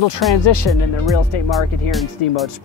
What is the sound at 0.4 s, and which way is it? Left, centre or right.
Speech, left.